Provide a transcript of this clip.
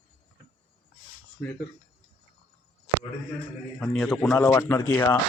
आणि आता कुणाला वाटणार की ह्या.